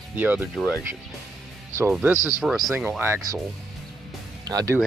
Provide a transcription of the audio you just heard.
the other direction. So this is for a single axle. I do